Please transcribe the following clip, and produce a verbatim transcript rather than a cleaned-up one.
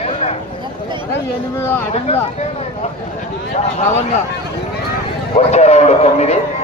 ఎనిమిది అడుగుల. వచ్చే రౌండ్ తొమ్మిది.